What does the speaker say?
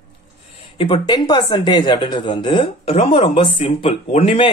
இப்போ 10% அப்படின்றது வந்து ரொம்ப ரொம்ப சிம்பிள், ஒண்ணுமே.